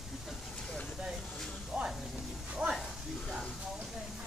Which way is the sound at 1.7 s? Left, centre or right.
Centre.